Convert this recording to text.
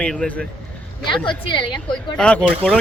ഇരുന്നത്. ഞാൻ കൊച്ചിയിലല്ല, ഞാൻ കോഴിക്കോട്. ആ, കോഴിക്കോട്.